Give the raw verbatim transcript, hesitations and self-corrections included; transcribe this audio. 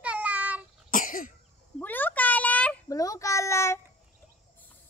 Color, blue color, blue color.